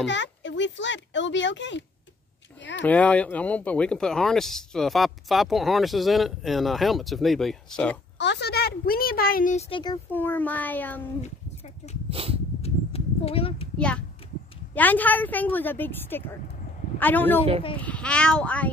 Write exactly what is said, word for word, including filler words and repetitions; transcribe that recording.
Dad, if we flip, it will be okay. Yeah. Yeah, I'm gonna, we can put harness, uh, five five point harnesses in it, and uh, helmets if need be. So. Also, Dad, we need to buy a new sticker for my um tractor. Four wheeler. Yeah. That entire thing was a big sticker. I don't know Okay. how I.